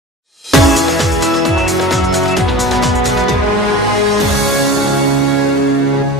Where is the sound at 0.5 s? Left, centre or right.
Centre.